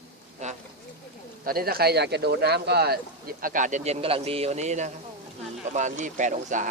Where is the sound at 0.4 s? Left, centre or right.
Right.